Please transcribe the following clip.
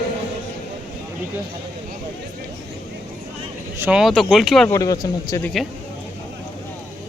এদিকে সম্ভবত গোলকিপার পরিবর্তন হচ্ছে এদিকে।